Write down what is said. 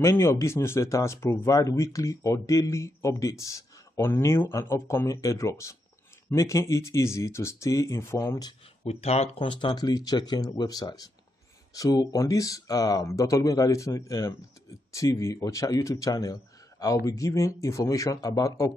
Many of these newsletters provide weekly or daily updates on new and upcoming airdrops, making it easy to stay informed without constantly checking websites. So on this Dr. Olugbenga Adetundun TV or YouTube channel, I'll be giving information about